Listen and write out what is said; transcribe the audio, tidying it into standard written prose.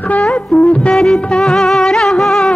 खत्म करता रहा।